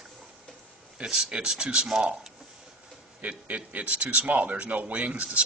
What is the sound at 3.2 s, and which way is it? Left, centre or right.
Speech, right.